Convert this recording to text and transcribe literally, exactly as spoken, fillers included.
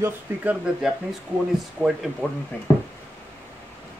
Of speaker, the Japanese cone is quite important thing.